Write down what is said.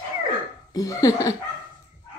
Here.